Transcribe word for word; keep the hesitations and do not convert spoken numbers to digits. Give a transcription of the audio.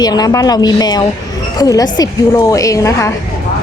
ตียงนะ บ้านเรามีแมวผืนละ สิบ ยูโรเองนะคะ